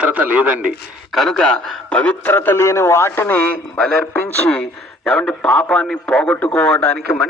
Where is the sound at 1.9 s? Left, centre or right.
Left.